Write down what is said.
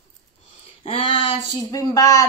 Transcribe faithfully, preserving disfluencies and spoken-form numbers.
Ah, she's been bad.